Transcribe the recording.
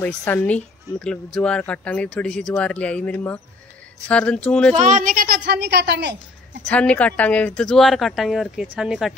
भाई सानी, मतलब ज्वार काटांगे, थोड़ी सी ज्वार ले आई मेरी माँ। सारा दिन चून है, चून। ज्वार नहीं काटा, छानी काटांगे। छानी काटांगे तो ज्वार काटांगे और के छानी काटांगे।